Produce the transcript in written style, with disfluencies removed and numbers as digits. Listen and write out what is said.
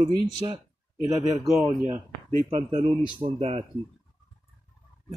Provincia è la vergogna dei pantaloni sfondati.